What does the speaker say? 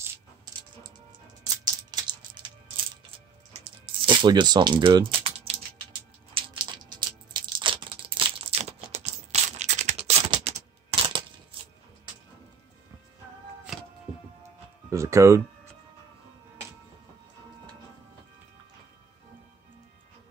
Hopefully get something good. There's a code.